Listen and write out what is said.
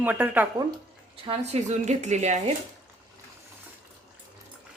मटर टाकून छान शिजवून घेतलेले आहेत.